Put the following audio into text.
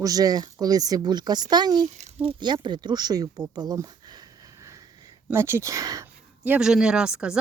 Уже коли цибулька стане, от я притрушую попелом. Значить, я вже не раз казала.